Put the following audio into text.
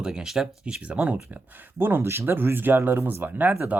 Da gençler hiçbir zaman unutmayalım. Bunun dışında rüzgarlarımız var. Nerede daha